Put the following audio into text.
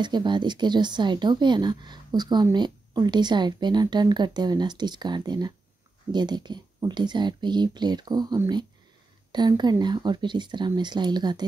इसके बाद इसके जो साइडों पे है ना उसको हमने उल्टी साइड पे ना टर्न करते हुए ना स्टिच कर देना। ये देखें उल्टी साइड पे ये प्लेट को हमने टर्न करना है और फिर इस तरह हमने सिलाई लगाते।